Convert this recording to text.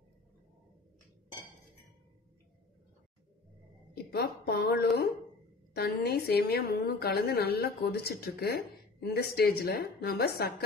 இப்போ பாலும் தண்ணி சேமியா மூணும் கலந்து நல்லா கொதிச்சிட்டு இருக்கு. இந்த ஸ்டேஜ்ல நம்ம சர்க்கரை